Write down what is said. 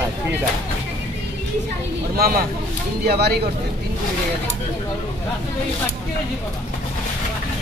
ওর মামা ইন্ডিয়া বাড়ি করছে 3 কোটি টাকা।